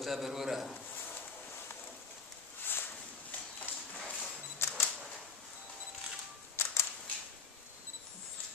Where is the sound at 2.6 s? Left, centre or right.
Left.